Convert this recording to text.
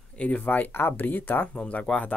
Ele vai abrir, tá? Vamos aguardar.